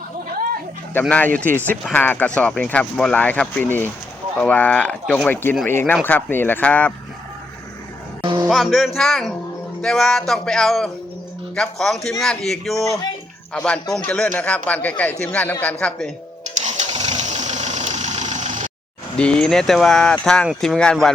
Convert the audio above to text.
จำหน่ายอยู่ที่15กระสอบเองครับบ่หลายครับปีนี้ เพราะว่าจงไว้กินเองน้ำครับนี่แหละครับ พร้อมเดินทาง แต่ว่าต้องไปเอา กับของทีมงานอีกอยู่ บ้านโป่งเจริญนะครับบ้านใกล้ๆทีมงานน้ำกันครับนี่ ดีเนี่ยแต่ว่าทางทีมงานบ้าน